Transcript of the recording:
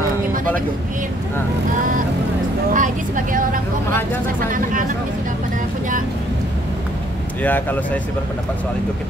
Gimana nih mungkin Pak Haji sebagai orang tua melihat kesuksesan anak-anak ini sudah pada punya. Ya, kalau saya sih berpendapat soal itu kita